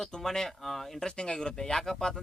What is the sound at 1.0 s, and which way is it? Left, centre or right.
Speech, left.